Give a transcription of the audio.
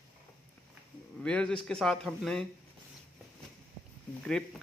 Viewers, इसके साथ हमने ग्रिप।